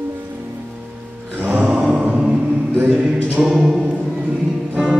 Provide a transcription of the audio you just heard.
Come, they told me.